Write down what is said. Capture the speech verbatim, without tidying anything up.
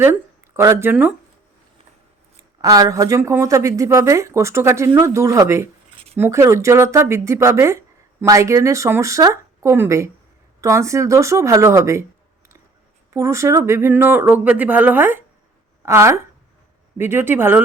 করার জন্য। আর হজম ক্ষমতা বৃদ্ধি পাবে, কোষ্ঠকাঠিন্য দূর হবে, মুখের উজ্জ্বলতা বৃদ্ধি পাবে, মাইগ্রেনের সমস্যা কমবে, টনসিল দোষও ভালো হবে, পুরুষেরও বিভিন্ন রোগ ব্যাধি ভালো হয়। আর ভিডিওটি ভালো।